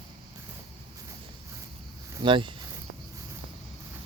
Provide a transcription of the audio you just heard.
নাই।